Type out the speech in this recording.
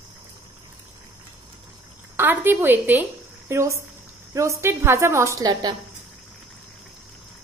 আর দেবো এতে রোস্টেড ভাজা মশলাটা।